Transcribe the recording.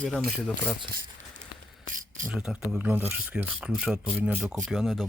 Zbieramy się do pracy. Że tak to wygląda, wszystkie klucze odpowiednio dokupione do